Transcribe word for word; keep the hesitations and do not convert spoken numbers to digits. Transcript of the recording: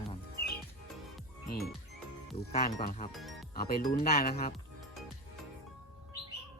นี่ ดูก้านก่อนครับ เอาไปลุ้นได้นะครับ